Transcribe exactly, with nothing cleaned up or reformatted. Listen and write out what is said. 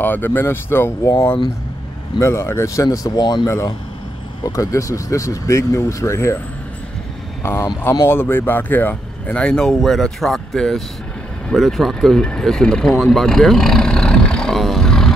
Uh, the Minister Juan Miller. I gotta send this to Juan Miller because this is this is big news right here. Um, I'm all the way back here, and I know where the tractor is. Where the tractor is in the pond back there. Uh,